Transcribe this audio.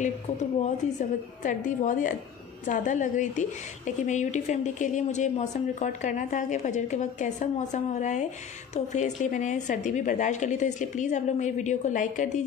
Clip को। तो बहुत ही सर्दी बहुत ही ज़्यादा लग रही थी, लेकिन मेरी यूट्यूब फैमिली के लिए मुझे मौसम रिकॉर्ड करना था कि फजर के वक्त कैसा मौसम हो रहा है, तो फिर इसलिए मैंने सर्दी भी बर्दाश्त कर ली। तो इसलिए प्लीज़ आप लोग मेरी वीडियो को लाइक कर दीजिए।